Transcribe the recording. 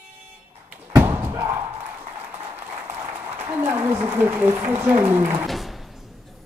And that was a good lift for Germany.